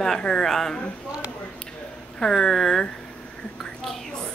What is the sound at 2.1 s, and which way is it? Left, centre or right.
Speech, centre.